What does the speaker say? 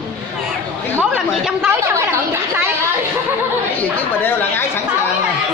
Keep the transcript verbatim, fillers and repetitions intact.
Mốt làm gì trong tối chứ không phải làm gì trong sáng. Cái gì chứ mà đeo là ái sẵn sàng.